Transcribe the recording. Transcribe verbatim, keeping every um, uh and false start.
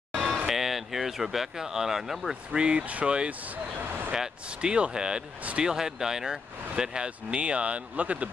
And here's Rebecca on our number three choice at Steelhead, Steelhead Diner that has neon. Look at the